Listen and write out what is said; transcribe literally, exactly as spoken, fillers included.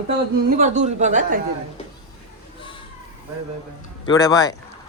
निबार दूर बांधाय काहीतरी. पिवड्या बाय.